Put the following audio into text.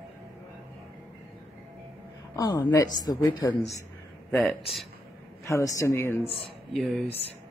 Oh, and that's the weapons that Palestinians use.